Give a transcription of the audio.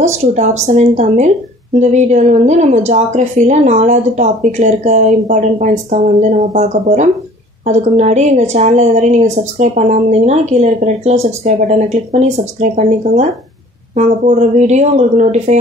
To Top 7 Tamil. இந்த வீடியோவில் வந்து நம்ம ஜாக்ரஃபியில் நாலாவது டாப்பிக்கில் இருக்க இம்பார்ட்டன்ட் பாயிண்ட்ஸ் தான் வந்து நம்ம பார்க்க போகிறோம். அதுக்கு முன்னாடி எங்கள் சேனலை இதுவரை நீங்கள் சப்ஸ்கிரைப் பண்ணாமல் இருந்தீங்கன்னா கீழே இருக்க red colour subscribe பட்டனை கிளிக் பண்ணி சப்ஸ்கிரைப் பண்ணிக்கோங்க. நாங்கள் போடுற வீடியோ உங்களுக்கு நோட்டிஃபை.